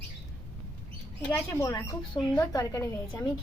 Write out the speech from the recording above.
ঠিক আছে বোনা, খুব সুন্দর তরকারি হয়েছে, আমি।